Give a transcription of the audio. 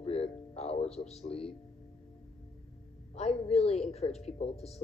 Hours of sleep. I really encourage people to sleep.